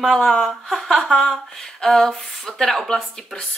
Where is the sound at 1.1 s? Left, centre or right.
Centre.